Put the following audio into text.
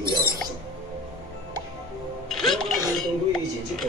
我当几认这。